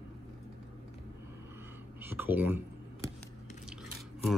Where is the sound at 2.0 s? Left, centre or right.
Centre.